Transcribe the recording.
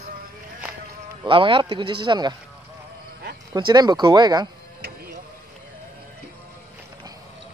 Lawang arep dikunci sisan kah? Kuncine mbok gawe, Kang. Iya.